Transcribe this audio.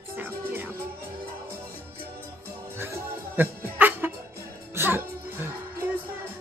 So, you know.